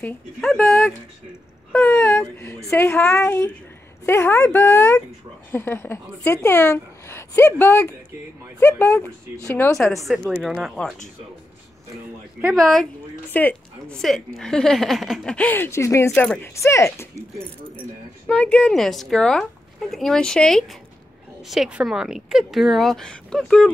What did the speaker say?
Hi, Bug. Bug. Say hi. Say hi, Bug. Sit down. Sit, Bug. Sit, Bug. She knows how to sit, believe it or not. Watch. Here, Bug. Sit. Sit. She's being stubborn. Sit. My goodness, girl. You want to shake? Shake for mommy. Good girl. Good girl.